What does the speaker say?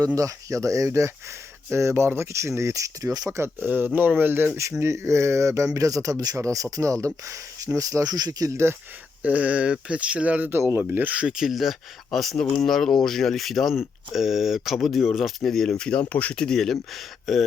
Ya da evde bardak içinde yetiştiriyor. Fakat normalde şimdi ben biraz da tabii dışarıdan satın aldım. Şimdi mesela şu şekilde pet şişelerde de olabilir. Şu şekilde aslında bunların orijinali fidan kabı diyoruz artık, ne diyelim, fidan poşeti diyelim.